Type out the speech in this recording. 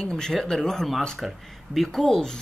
مش هيقدر يروحوا المعسكر because.